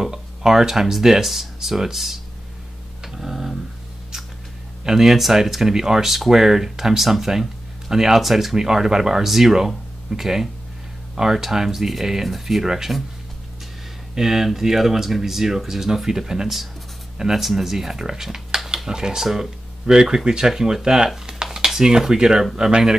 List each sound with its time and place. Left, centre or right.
0.0 s speech: centre
3.0 s tick-tock: centre
4.8 s speech: centre
14.1 s speech: centre
19.9 s speech: centre
21.3 s a sound: centre
21.6 s speech: centre